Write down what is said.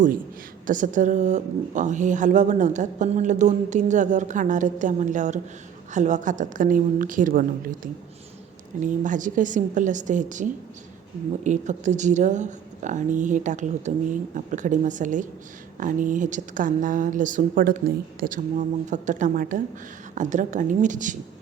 पुरी. तसं तर हे हलवा बनवतात, पण म्हणलं 2-3 जागावर खाणार आहेत त्या म्हणल्यावर हलवा खातात का नाही म्हणून खीर बनवली होती. आणि भाजी काही सिम्पल असते ह्याची, फक्त जिरं आणि हे टाकलं होतं मी आपले खडे मसाले, आणि ह्याच्यात कांदा लसूण पडत नाही, त्याच्यामुळं मग फक्त टमाटर, अद्रक आणि मिरची.